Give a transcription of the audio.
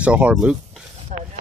So hard, Luke.